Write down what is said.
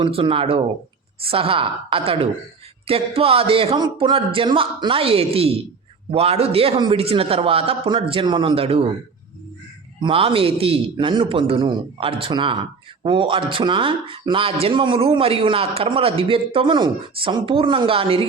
కొనుచున్నాడో, సహ అతడు, త్యక్త్వా దేహం పునర్జన్మ నా ఏతి, వాడు దేహం విడిచిన తర్వాత పునర్జన్మనొందడు. మామేతి నన్ను పొందును. అర్జున, ఓ అర్జున, నా జన్మములు మరియు నా కర్మల దివ్యత్వమును సంపూర్ణంగా.